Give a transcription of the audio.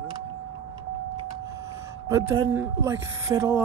But then, like, fiddle.